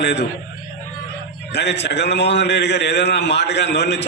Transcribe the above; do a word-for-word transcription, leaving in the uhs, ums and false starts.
లేదు. కానీ జగన్మోహన్ రెడ్డి గారు ఏదైనా మాటగా నోటి నుంచి.